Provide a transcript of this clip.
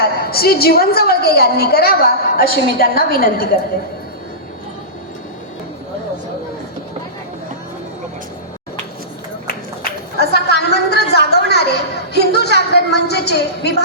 श्री जीवन जवळगे यांनी करावा अशी मी त्यांना विनंती करते. असा कानमंत्र जागवणारे हिंदू जागरण मंचचे विभाग.